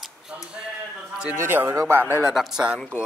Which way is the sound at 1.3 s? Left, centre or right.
Right.